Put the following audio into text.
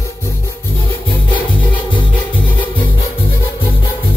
(no speech)